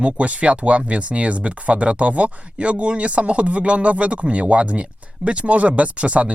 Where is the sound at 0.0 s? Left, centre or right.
Right.